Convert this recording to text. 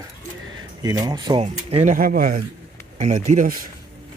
You know, so, and I have an Adidas.